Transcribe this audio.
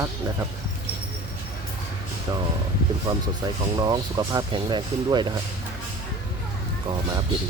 กนะครับ ก็เป็นความสดใสของน้องสุขภาพแข็งแรงขึ้นด้วยนะฮะ ก็มาอัปเดต